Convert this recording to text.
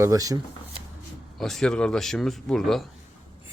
Kardeşim. Asker kardeşimiz burada.